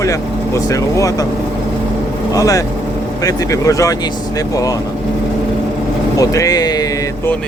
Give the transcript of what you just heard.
Бо сирувата. Але, в принципі, врожайність непогана. По 3 тони.